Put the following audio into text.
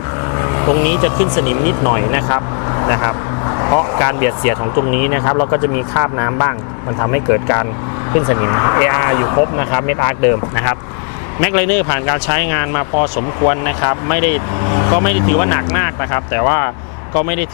ตรงนี้จะขึ้นสนิมนิดหน่อยนะครับ เพราะการเบียดเสียดของตรงนี้นะครับเราก็จะมีคราบน้ำบ้าง มันทำให้เกิดการขึ้นสนิมนะครับ AR อยู่ครบนะครับเม็ดอาร์คเดิมนะครับ แม็กไลเนอร์ผ่านการใช้งานมาพอสมควรนะครับ ไม่ได้ก็ไม่ได้ถือว่าหนักมากนะครับ แต่ว่าก็ไม่ได้